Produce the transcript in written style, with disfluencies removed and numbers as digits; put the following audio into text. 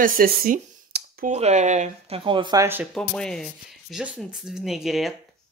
Ceci, pour quand on veut faire, je sais pas moi, juste une petite vinaigrette.